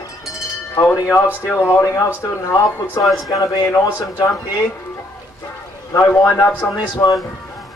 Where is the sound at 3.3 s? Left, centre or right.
Left.